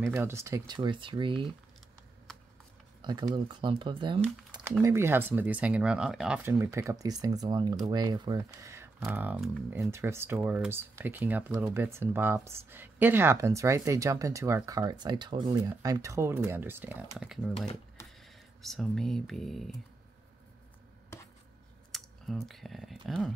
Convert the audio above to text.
Maybe I'll just take two or three, like a little clump of them. Maybe you have some of these hanging around. Often we pick up these things along the way if we're in thrift stores, picking up little bits and bops. It happens, right? They jump into our carts. I totally understand. I can relate. So maybe, okay, I don't know.